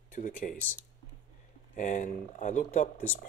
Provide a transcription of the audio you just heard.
to the case. And I looked up this